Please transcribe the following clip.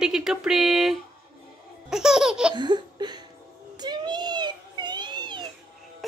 के कपड़े।